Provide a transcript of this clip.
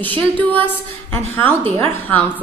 To us and how they are harmful.